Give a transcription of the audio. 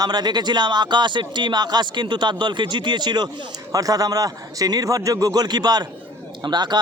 আমরা দেখেছিলাম আকাশের টিম, আকাশ কিন্তু তার দলকে জিতিয়েছিল, অর্থাৎ আমরা সেই নির্ভরযোগ্য গোলকিপার আমরা আকাশ।